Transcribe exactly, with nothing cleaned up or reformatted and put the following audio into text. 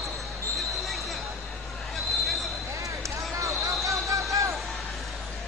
Lift the legs up. Go, go, go, go, go.